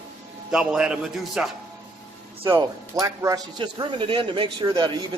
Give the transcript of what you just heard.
Double-headed Medusa. So, black brush, he's just grooming it in to make sure that it